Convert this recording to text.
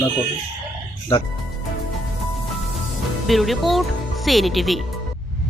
করব। Bureau report, CNTV.